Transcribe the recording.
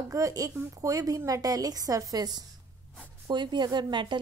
अगर एक कोई भी मेटेलिक सरफेस, कोई भी अगर मेटल।